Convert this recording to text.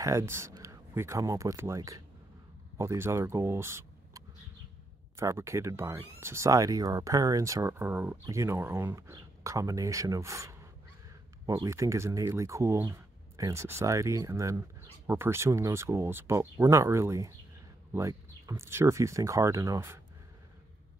Heads, we come up with like all these other goals fabricated by society or our parents or our own combination of what we think is innately cool and society, and then we're pursuing those goals, but we're not really. Like, I'm sure if you think hard enough,